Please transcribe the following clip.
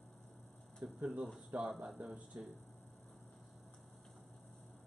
So put a little star by those two.